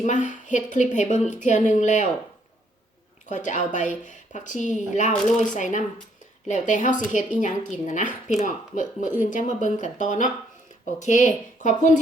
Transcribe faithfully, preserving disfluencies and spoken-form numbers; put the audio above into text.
มาเฮ็ดคลิปให้เบิ่งอีกเทื่อนึงแล้ว ก็จะเอาใบผักชีลาวโรยใส่น้ำ แล้วแต่เฮาสิเฮ็ดอีหยังกินนะนะพี่น้องมื้อมื้ออื่นจังมาเบิ่งกันต่อเนาะโอเค ขอบคุณ.